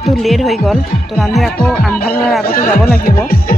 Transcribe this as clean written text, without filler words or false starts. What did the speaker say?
Late হৈ গ'ল, তো ৰান্ধি আকৌ আন্ধাৰ হোৱাৰ আগতে যাব লাগিব।